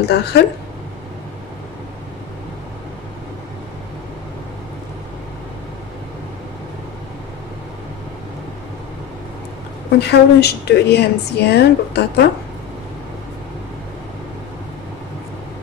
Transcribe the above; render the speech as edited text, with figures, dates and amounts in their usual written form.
لداخل. ونحاولوا نشدو عليها مزيان ببطاطا.